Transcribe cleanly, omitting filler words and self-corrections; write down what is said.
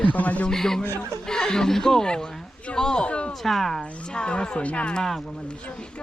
ประมาณยงยงยงโก้ฮะ โก้ ใช่แปลว่าสวยงามมากประมาณนี้